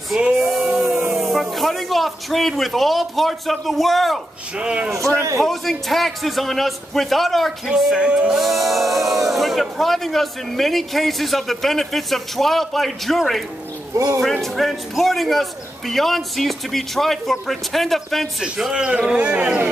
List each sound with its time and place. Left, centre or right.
0.4 s a sound: centre
1.1 s speech: centre
4.6 s speech: centre
5.4 s speech: centre
7.7 s speech: centre
8.3 s speech: centre
13.9 s speech: right
14.2 s speech: centre
18.7 s speech: centre